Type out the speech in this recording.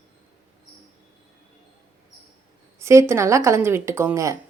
சேர்த்து நல்லா கலந்து விட்டுக்கோங்க.